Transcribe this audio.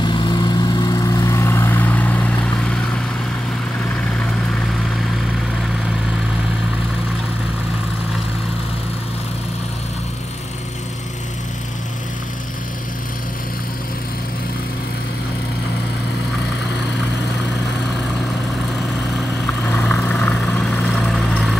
(no speech)